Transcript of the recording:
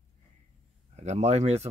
Dann mache ich mir jetzt